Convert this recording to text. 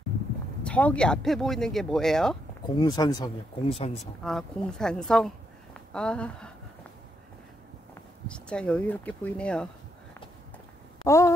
저기 앞에 보이는 게 뭐예요? 공산성이요. 공산성. 아, 공산성. 아, 진짜 여유롭게 보이네요.